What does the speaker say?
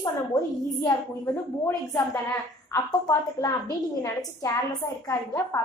பண்ணும்போது ஈஸியாக இருக்கும். இது வந்து போர்டு எக்ஸாம் தானே, அப்போ பார்த்துக்கலாம் அப்படின்னு நீங்கள் நினச்சி கேர்லெஸ்ஸாக இருக்காதீங்க.